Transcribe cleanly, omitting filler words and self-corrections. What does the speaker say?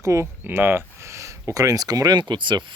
На українському ринку це.